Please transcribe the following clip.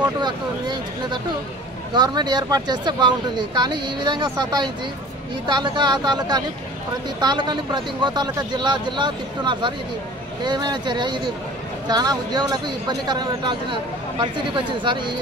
Vote హక్కు వినియోగించుకునేటట్టు government ఏర్పాటు చేస్తే బాగుంటుంది. కానీ ఈ విధంగా సతాయించి ఈ తాలూకా ఆ తాలూకా అని ప్రతి తాలూకాని ప్రతి ఇంకో తాలూకా జిల్లా జిల్లా తిప్పుతున్నారు సార్. ఇది ఏమైనా చర్య? ఇది చాలా ఉద్యోగులకు ఇబ్బందికరంగా పెట్టాల్సిన పరిస్థితికి వచ్చింది సార్. ఈ